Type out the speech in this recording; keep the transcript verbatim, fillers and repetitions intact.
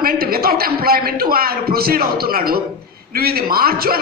Without employment ఆయన proceed అవుతున్నాడు. నువ్వు ఇది మార్చు అని.